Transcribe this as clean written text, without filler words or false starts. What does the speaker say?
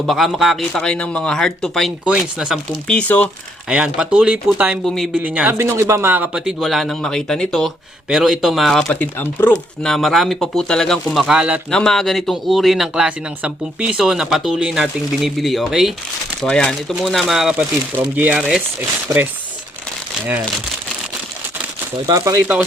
Baka makakita kayo ng mga hard to find coins na 10 piso. Ayan, patuloy po tayong bumibili niyan. Sabi nung iba, mga kapatid, wala nang makita nito. Pero ito, mga kapatid, ang proof na marami pa po talagang kumakalat na mga ganitong uri ng klase ng 10 piso na patuloy nating binibili, okay? So ayan, ito muna, mga kapatid, from JRS Express. Ayan. So ipapakita ko.